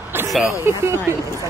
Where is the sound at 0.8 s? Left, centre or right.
Right.